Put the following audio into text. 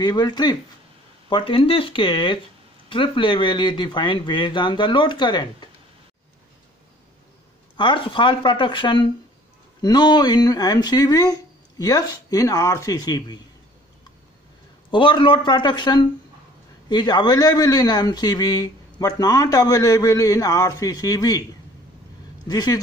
Will trip. But in this case, trip level is defined based on the load current. Earth fault protection, no in MCB, yes in RCCB. Overload protection is available in MCB but not available in RCCB. This is